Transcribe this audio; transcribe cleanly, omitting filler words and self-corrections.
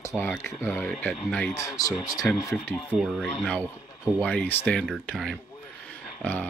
O'clock at night, so it's 10:54 right now, Hawaii Standard Time.